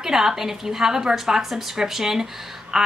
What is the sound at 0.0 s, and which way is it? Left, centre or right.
A woman's voice, centre.